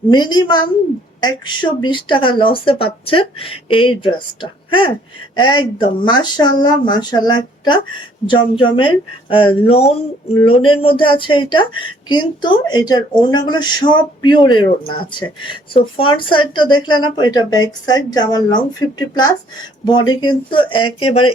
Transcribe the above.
Minimum 120 টাকা লসে পাচ্ছেন এই ড্রেসটা। হ্যাঁ, একদম মাশাআল্লাহ মাশাআল্লাহ, একটা জমজমের লোনের মধ্যে আছে এটা, কিন্তু এটার ওড়নাগুলো সব পিওরের ওড়না আছে। সো ফ্রন্ট সাইডটা দেখলেন আপু, এটা ব্যাক সাইড। জামার লং 50+, বডি কিন্তু একেবারে।